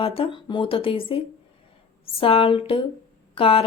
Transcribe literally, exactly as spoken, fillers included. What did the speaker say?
తర్వాత మూత తీసి సాల్ట్, కారం.